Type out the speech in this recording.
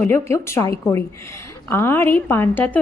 হলেও কেউ ট্রাই করি। আর এই পানটা তো।